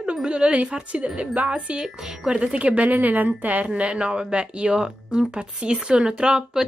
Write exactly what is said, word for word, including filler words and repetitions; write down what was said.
Non vedo l'ora di farci delle basi. Guardate che belle le lanterne. No, vabbè, io impazzisco, sono troppo.